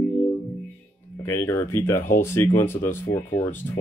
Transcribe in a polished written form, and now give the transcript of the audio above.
Okay, you're going to repeat that whole sequence of those four chords